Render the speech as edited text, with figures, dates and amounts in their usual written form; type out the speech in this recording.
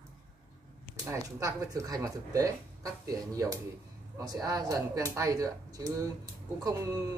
Cái này chúng ta cứ phải thực hành vào thực tế, cắt tỉa nhiều thì nó sẽ dần quen tay thôi ạ, chứ cũng không.